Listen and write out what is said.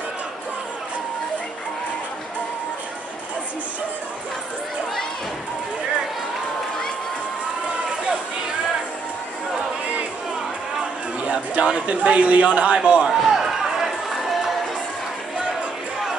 We have Donothan Bailey on high bar.